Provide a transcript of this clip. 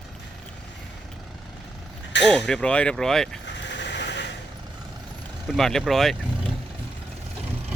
โอ้เรียบร้อยเรียบร้อย ฟุตบาทเรียบร้อย